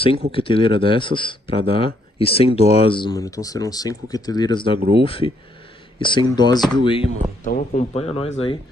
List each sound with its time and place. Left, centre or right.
0.3 s speech: centre